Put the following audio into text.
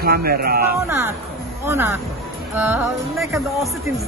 Kamera. Pa onako, onako. Nekad osetim.